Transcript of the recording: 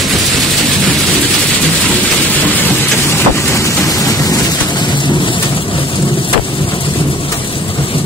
(no speech)